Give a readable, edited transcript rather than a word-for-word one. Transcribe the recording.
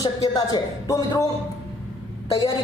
શક્યતા છે. તો મિત્રો, તૈયારી.